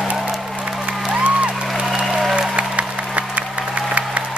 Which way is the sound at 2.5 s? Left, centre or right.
Right.